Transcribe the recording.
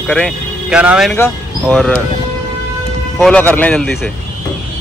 करें। क्या नाम है इनका? और फॉलो कर लें जल्दी से।